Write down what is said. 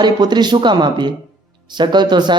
પુત્રી શું કામ આપીએ? શકલ તો સારી.